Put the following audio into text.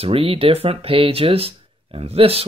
Three different pages, and this